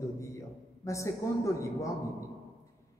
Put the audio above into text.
Dio, ma secondo gli uomini.